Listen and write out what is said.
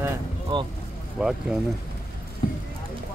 É, ó. Bacana.